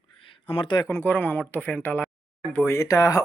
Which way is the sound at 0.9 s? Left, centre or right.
Left.